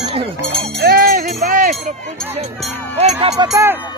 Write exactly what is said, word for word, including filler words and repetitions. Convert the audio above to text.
¡Ese maestro! ¡Oye, capataz!